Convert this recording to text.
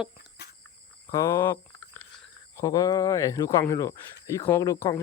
โคก โคกเอ้ย ดูกล้องให้ลูก อีโคกดูกล้อง